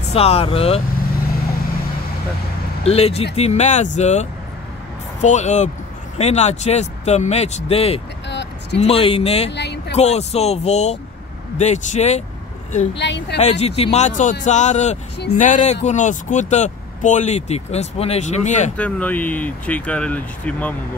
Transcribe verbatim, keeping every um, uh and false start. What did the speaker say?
Țară legitimează în acest meci de mâine Kosovo. De ce legitimați o țară nerecunoscută politic? Îmi spune și Nu mie. Suntem noi cei care legitimăm.